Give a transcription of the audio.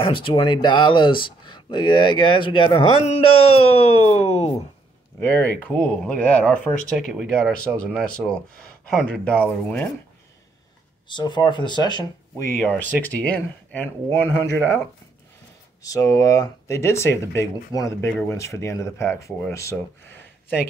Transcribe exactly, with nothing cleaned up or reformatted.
Times twenty dollars. Look at that, guys. We got a hundo. Very cool. Look at that. Our first ticket, we got ourselves a nice little hundred dollar win. So far for the session, we are sixty in and one hundred out. So uh, they did save the big one of the bigger wins for the end of the pack for us. So thank